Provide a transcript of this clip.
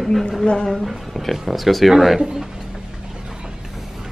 Love. Okay, let's go see Orion.